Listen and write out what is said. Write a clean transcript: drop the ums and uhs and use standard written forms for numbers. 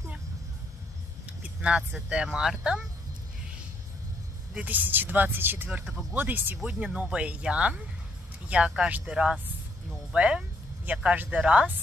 15 марта 2024 года, и сегодня новая я. Я каждый раз новая, я каждый раз.